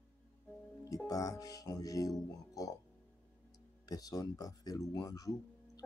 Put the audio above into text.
Li pa sonje ou ankò. Pèsòn pa fè lwanj ou.